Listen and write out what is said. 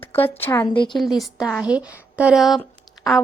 तितकंच छान देखील दिसतं आहे. तर.